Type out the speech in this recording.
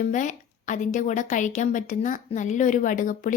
അതിന്റെ കൂടെ കഴിക്കാൻ പറ്റുന്ന നല്ലൊരു വടുകപ്പുളി.